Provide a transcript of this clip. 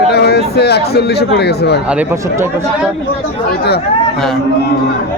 এটা হয়েছে 41-এ পড়ে গেছে ভাই। আর এই পাশেরটা, এই পাশেরটা? এটা। হ্যাঁ।